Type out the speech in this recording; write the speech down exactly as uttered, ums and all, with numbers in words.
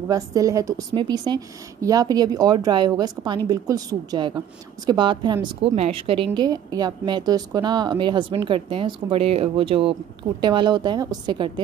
पास सिल है तो उसमें पीसें, या फिर ये अभी और ड्राई होगा, इसका पानी बिल्कुल सूख जाएगा। उसके बाद फिर हम इसको मैश करेंगे, या मैं तो इसको ना मेरे हस्बैंड करते हैं, इसको बड़े वो जो कूटने वाला होता है ना उससे करते हैं।